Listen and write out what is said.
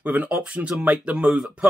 with an option to make the move